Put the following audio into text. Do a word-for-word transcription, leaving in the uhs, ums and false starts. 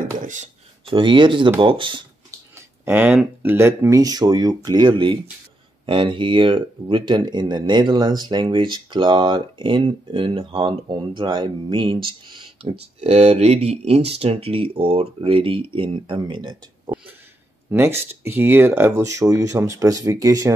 Guys, so here is the box, and let me show you clearly. And here written in the Netherlands language, klaar in een handomdraai means it's uh, ready instantly or ready in a minute. Next, here I will show you some specification.